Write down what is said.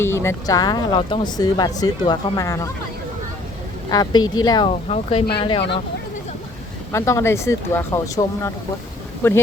นะจ๊ะ เราต้องซื้อบัตรซื้อตั๋วเข้ามาเนาะ ปีที่แล้วเฮาเคยมาแล้วเนาะ มันต้องได้ซื้อตั๋วเข้าชมเนาะทุกคน เพิ่นเฮ็ด